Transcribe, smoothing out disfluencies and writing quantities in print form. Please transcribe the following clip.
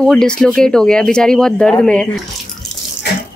वो डिसलोकेट हो गया, बेचारी बहुत दर्द में है।